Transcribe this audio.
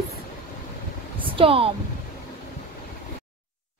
Storm.